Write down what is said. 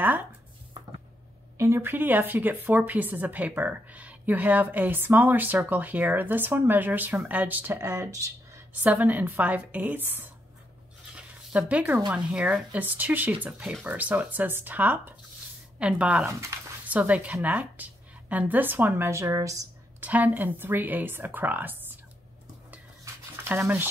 That. In your PDF, you get four pieces of paper. You have a smaller circle here. This one measures from edge to edge, 7 5/8. The bigger one here is two sheets of paper. So it says top and bottom. So they connect, and this one measures 10 3/8 across. And I'm going to